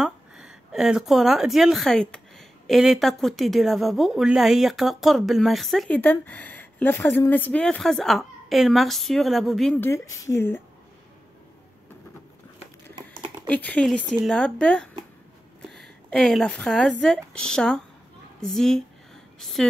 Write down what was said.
الكرة ديال الخيط. Elle est à côté du lavabo، ولا هي قرب المغسل. إذا la phrase المناسبة هي phrase A. Elle marche sur la bobine de fil. Écris les syllabes et la phrase chat, zi, se.